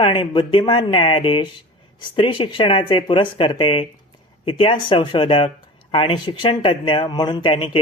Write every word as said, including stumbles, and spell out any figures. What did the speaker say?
आणि बुद्धिमान न्यायाधीश, स्त्री शिक्षणाचे पुरस्कर्ते, इतिहास संशोधक आणि शिक्षणतज्ज्ञ म्हणून त्यांनी केले.